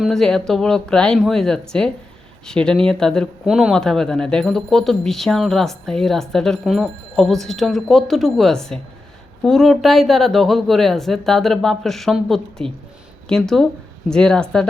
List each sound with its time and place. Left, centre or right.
0.0 s speech: centre